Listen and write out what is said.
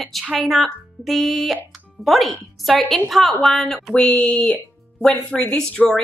Chain up the body. So in part one, we went through this drawing.